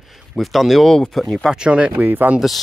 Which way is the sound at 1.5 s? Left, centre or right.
Centre.